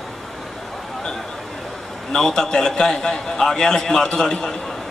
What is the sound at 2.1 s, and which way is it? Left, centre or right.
A man's voice, centre.